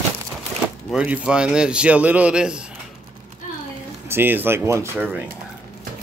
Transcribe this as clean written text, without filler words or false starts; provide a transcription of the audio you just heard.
Where'd you find this? See how little it is? Oh, yeah. See, it's like one serving.